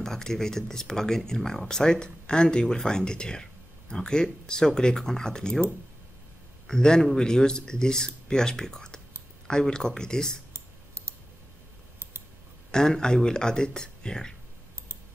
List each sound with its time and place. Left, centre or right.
0.0 s speech: centre
6.7 s speech: centre
10.5 s clicking: right
12.7 s speech: centre